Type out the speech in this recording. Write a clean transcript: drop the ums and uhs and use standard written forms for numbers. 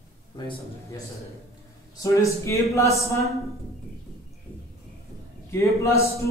नहीं समझे? Yes sir. So it is k plus 1, k plus 2.